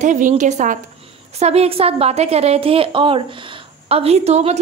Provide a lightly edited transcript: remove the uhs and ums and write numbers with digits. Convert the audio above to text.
थे विंग के साथ। सभी एक साथ बातें कर रहे थे और अभी तो।